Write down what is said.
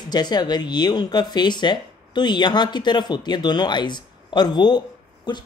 जैसे अगर ये उनका फेस है तो यहाँ की तरफ होती है दोनों आईज, और वो कुछ।